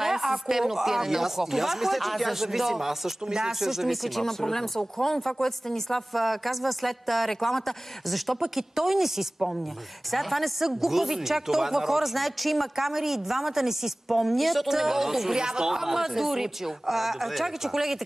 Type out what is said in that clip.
Системно пиене на алкохол. Аз мисля, че тя е зависима. Аз също мисля, че е зависима. Мисля, че има проблем с алкохол, но това, което Станислав казва след рекламата, защо пък и той не си спомня? Сега това не са глупави, чак толкова хора знаят, че има камери и двамата не си спомнят. Защото не го одобряват това, което се е случило. Чакай, че колегите